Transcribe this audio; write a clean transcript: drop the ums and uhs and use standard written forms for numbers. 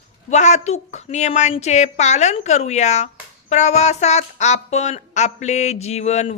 वाहतूक नियमांचे पालन करूया. प्रवासात आपण आपले जीवन.